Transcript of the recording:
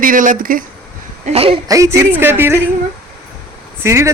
எல்லாத்துக்கு. ஐ, சிரிச்சு காட்டிடு. சிரிட.